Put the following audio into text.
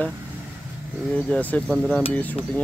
ये जैसे 15-20 छुट्टियाँ।